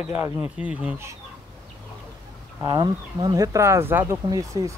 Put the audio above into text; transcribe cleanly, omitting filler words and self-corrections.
Galinha aqui, gente. Ano retrasado eu comecei isso.